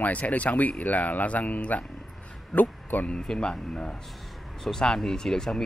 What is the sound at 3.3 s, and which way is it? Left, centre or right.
Speech, centre.